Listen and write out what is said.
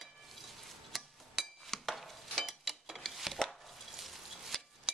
(no speech)